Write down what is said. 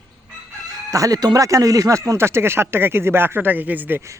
তাহলে তোমরা কেন ইলিশ মাছ 50 টাকা, 60 টাকা কেজি বা 100 টাকা কেজিতে?